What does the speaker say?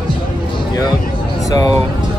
Yep. So.